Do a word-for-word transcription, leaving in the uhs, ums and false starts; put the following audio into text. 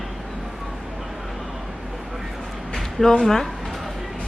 โล่งไหม?